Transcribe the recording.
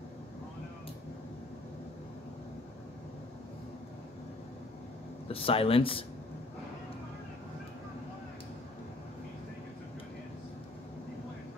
The silence.